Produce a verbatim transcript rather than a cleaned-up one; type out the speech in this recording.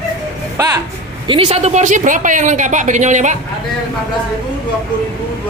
Pak, ini satu porsi berapa yang lengkap, Pak, bekenyolnya, Pak? Ada yang lima belas ribu, dua puluh ribu,